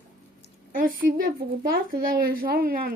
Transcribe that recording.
Он себе покупал, когда уезжал на